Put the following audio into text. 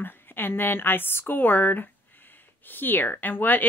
And then I scored here. And what